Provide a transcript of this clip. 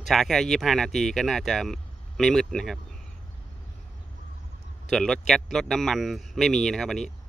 ช้าแค่25 นาทีก็น่าจะไม่มืดนะครับ ส่วนรถแก๊สรถน้ำมันไม่มีนะครับวันนี้